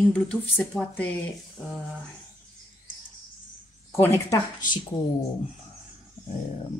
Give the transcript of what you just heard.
Bluetooth se poate conecta și cu